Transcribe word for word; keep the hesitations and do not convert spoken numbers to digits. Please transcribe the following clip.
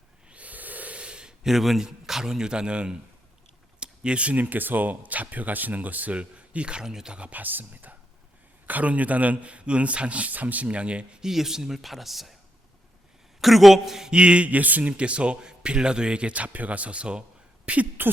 여러분, 가룟 유다는 예수님께서 잡혀가시는 것을 이 가룟 유다가 봤습니다. 가룟 유다는 은 삼십 냥에 이 예수님을 팔았어요. 그리고 이 예수님께서 빌라도에게 잡혀가서서 피투.